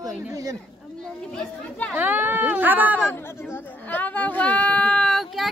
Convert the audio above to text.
आबा आबा। आबा, वाउ, क्या।